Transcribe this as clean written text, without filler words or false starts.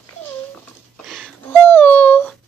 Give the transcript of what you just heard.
Oh.